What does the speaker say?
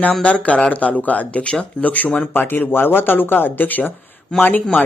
इनामदार कराड तालुका अध्यक्ष, लक्ष्मण पाटील वाळवा तालुका अध्यक्ष, माणिक माळे.